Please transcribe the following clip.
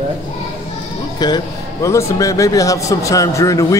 Okay. Well, listen, maybe I have some time during the week.